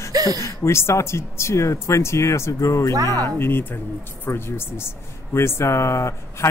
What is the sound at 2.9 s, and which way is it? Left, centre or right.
Speech, right.